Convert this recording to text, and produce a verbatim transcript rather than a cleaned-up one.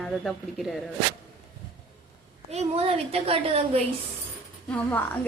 அதை தான் பிடிக்கிறாரு அவர். ஏய் மோதா வித்த காட்டுதான் கைஸ். ஆமாம், அங்கே.